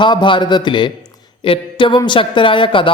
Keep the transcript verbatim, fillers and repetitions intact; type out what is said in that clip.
മഹാഭാരതത്തിലെ ഏറ്റവും ശക്തരായ കഥാ.